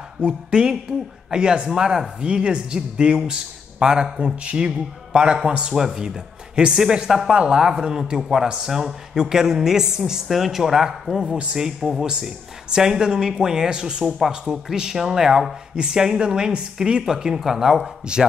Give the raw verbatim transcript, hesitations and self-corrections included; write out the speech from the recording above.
O tempo e as maravilhas de Deus para contigo, para com a sua vida. Receba esta palavra no teu coração. Eu quero nesse instante orar com você e por você. Se ainda não me conhece, eu sou o pastor Cristiano Leal e se ainda não é inscrito aqui no canal, já